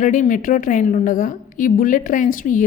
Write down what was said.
Already metro ట్రైన్లు ఉండగా ఈ బుల్లెట్ ట్రైన్స్ను.